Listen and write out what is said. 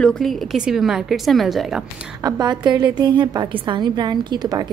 Locally किसी भी market से मिल जाएगा। अब बात कर लेते हैं पाकिस्तानी ब्रांड की। तो।